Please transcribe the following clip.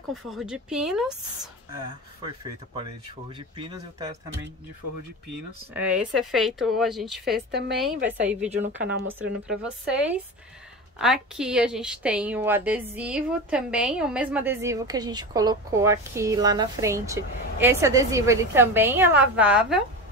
Com forro de pinos. É, foi feita a parede de forro de pinos e o teto também de forro de pinos. É, esse efeito a gente fez também, vai sair vídeo no canal mostrando pra vocês. Aqui a gente tem o adesivo também, o mesmo adesivo que a gente colocou aqui lá na frente. Esse adesivo, ele também é lavável.